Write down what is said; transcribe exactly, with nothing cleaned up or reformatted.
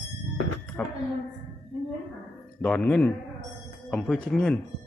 ครับ ดอนเงิน อำเภอเชียงยืน